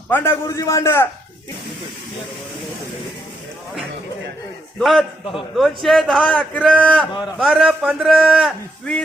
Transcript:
मांडा गुरुजी मांडा. 210, 11, 12, 15, 20.